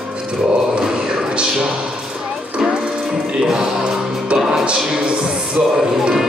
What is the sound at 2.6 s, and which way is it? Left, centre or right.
Music, centre.